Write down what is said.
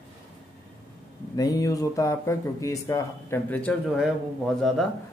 नहीं यूज़ होता आपका, क्योंकि इसका टेम्परेचर जो है वो बहुत ज़्यादा।